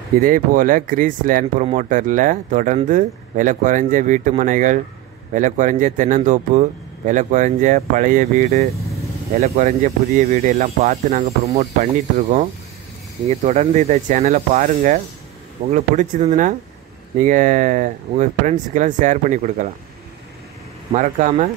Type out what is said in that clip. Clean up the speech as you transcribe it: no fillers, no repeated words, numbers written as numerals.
இதே போல் Greece land ப்ரொமோட்டரில் தொடர்ந்து விலை குறைஞ்ச வீட்டு மனைகள், விலை குறைஞ்ச தென்னந்தோப்பு, விலை குறைஞ்ச பழைய வீடு, விலை குறைஞ்ச புதிய வீடு எல்லாம் பார்த்து நாங்கள் ப்ரொமோட் பண்ணிகிட்ருக்கோம். நீங்கள் தொடர்ந்து இந்த சேனலை பாருங்கள். உங்களுக்கு பிடிச்சிருந்துன்னா நீங்கள் உங்கள் ஃப்ரெண்ட்ஸுக்கெல்லாம் ஷேர் பண்ணி கொடுக்கலாம். மறக்காமல்.